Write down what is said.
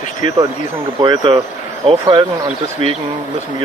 Sich Täter in diesem Gebäude aufhalten und deswegen müssen wir.